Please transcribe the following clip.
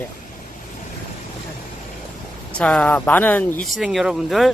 자, 많은 입시생 여러분들.